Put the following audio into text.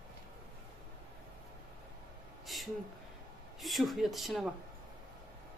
Şu yatışına bak.